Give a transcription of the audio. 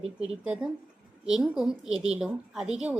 பிடித்ததும் எங்கும் எதிலும் அதிக.